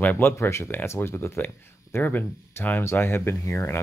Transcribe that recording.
My blood pressure thing, that's always been the thing. There have been times I have been here and